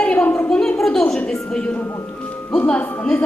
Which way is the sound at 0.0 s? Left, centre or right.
Left.